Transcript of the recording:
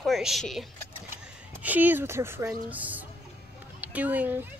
Where is she? She's with her friends doing.